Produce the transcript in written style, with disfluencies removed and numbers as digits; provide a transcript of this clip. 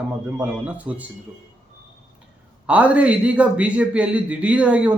ತಮ್ಮ ಬೆಂಬಲವನ್ನು ಸೂಚಿಸಿದರು. ಆದರೆ ಇದೀಗ ಬಿಜೆಪಿಯಲ್ಲಿ ದಿಢೀರಾಗಿ.